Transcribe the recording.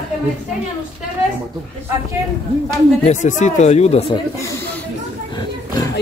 Que me enseñan ustedes a quién pertenece. Necesita ayuda, sako.